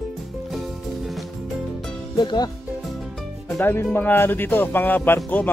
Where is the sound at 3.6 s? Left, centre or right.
Left.